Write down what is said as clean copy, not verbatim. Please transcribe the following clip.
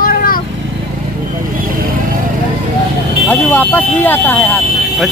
अभी वापस भी आता है हाथ।